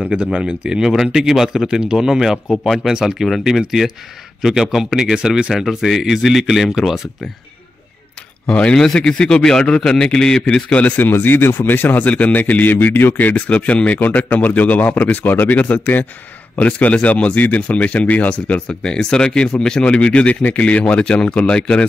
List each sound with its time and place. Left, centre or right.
0.1 s a man's voice: right; by 6.8 s centre
8.5 s a man's voice: left
10.7 s speech: left
11.0 s speech: left
12.0 s speech: left
12.7 s speech: left
18.7 s speech: centre
19.8 s speech: left